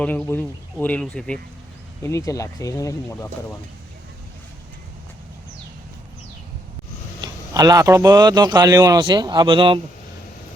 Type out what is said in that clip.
એવું બધું ઓરેલું છે તે એ નીચે લાગશે, એને નહીં મોડવા કરવાનું. આ લાકડો બધો કાઢ લેવાનો છે. આ બધો.